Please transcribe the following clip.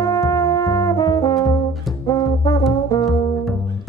(no speech)